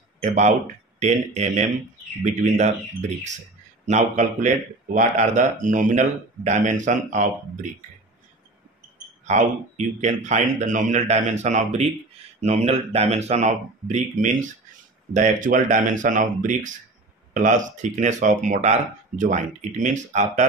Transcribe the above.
about 10 mm between the bricks. Now calculate what are the nominal dimension of brick. How you can find the nominal dimension of brick? Nominal dimension of brick means the actual dimension of bricks plus thickness of mortar joint. It means after